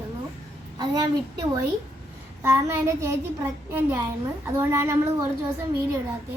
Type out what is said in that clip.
അത് ഞാൻ വിട്ടുപോയി. കാരണം എന്റെ ചേച്ചി പ്രഗ്നന്റ് ആയിരുന്നു. അതുകൊണ്ടാണ് നമ്മൾ കുറച്ച് ദിവസം വീഡിയോ ഇടാത്തത്.